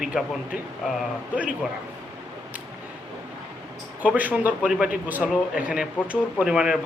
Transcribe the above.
বিজ্ঞাপনটি তৈরি করা। খুবই সুন্দর পরিপাটি গোছালো, এখানে প্রচুর পরিমাণের।